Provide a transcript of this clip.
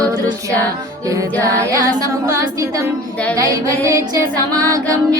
దృశ్య యుద్ధాయ సముపస్థితం దైవతే చ సమాగమ్య.